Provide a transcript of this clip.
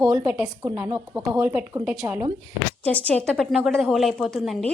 Whole పెట్టేసుకున్నాను. ఒక whole పెట్టుకుంటే చాలు, జస్ట్ చేత్తో పెట్టినా కూడా అది హోల్ అయిపోతుందండి.